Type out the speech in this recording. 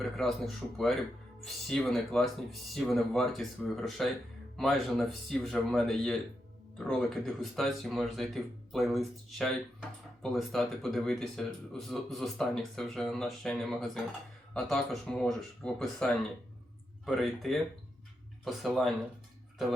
Прекрасних шупуерів. Всі вони класні, всі вони варті своїх грошей. Майже на всі вже в мене є ролики дегустації. Можеш зайти в плейлист чай, полистати, подивитися. З останніх це вже наш чайний магазин. А також можеш в описанні перейти, посилання.